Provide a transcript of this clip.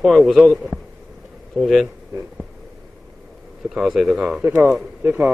后来50号中间，这卡谁的卡？这卡。